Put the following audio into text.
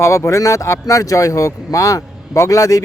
বাবা ভোলেনাথ আপনার জয় হোক, মা বগলা দেবী।